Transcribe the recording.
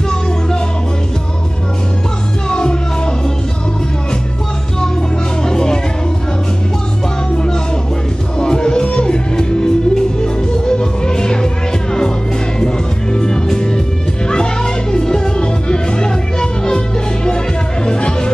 Going on? What's going on? What's going on? What's going on?